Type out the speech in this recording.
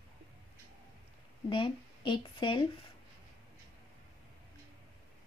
Then itself.